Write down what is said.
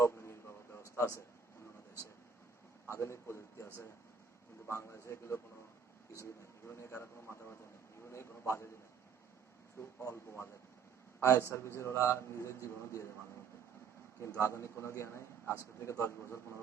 অগ্নি নির্বাপক ব্যবস্থা আছে অন্যান্য দেশে, আধুনিক প্রযুক্তি আছে, কিন্তু বাংলাদেশে এগুলো কোনো কিছুই নেই। এগুলো নিয়ে কারো কোনো মাথা ব্যথা নেই, এগুলো নিয়ে কোনো বাজেটই নেই, খুব অল্প বাজেট। ফায়ার সার্ভিসের ওরা নিজের জীবনও দিয়ে দেয় মাঝে মধ্যে, কিন্তু আধুনিক কোনো জ্ঞান নেই। আজকে থেকে 10 বছর 15।